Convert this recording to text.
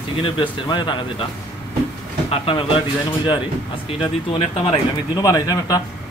চিকেনের ব্রেস্টের মাঝে থাকে যেটা, কাটলাম একটা ডিজাইন হয়ে যায়। আর আজকে এটা দিয়ে তো অনেকটা বানাইলাম, এদিনও বানাইছিলাম একটা।